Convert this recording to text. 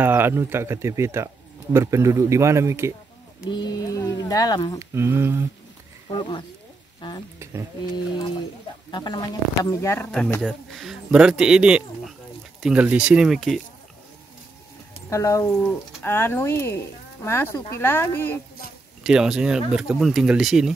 Anu tak KTP tak berpenduduk di mana Miki? Di dalam. Mas. Oke. Di apa namanya? Tamijar. Tamijar. Berarti ini tinggal di sini Miki. Kalau anu masuk lagi. Tidak, maksudnya berkebun tinggal di sini.